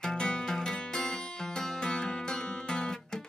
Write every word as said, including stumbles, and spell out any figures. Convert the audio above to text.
(no speech)